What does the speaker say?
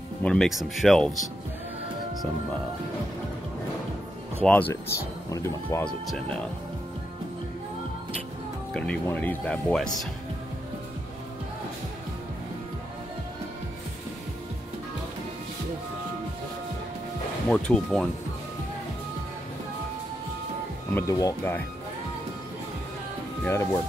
I want to make some shelves, some closets. I want to do my closets, and gonna need one of these bad boys. More tool porn. I'm a DeWalt guy. Yeah, that'd work.